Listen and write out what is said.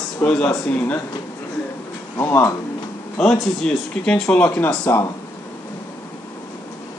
Coisa assim, né? Vamos lá. Antes disso, o que que a gente falou aqui na sala?